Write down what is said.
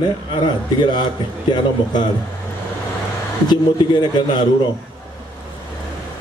Aratigera ake kiana omokari. Inche motigere ekero narure oo.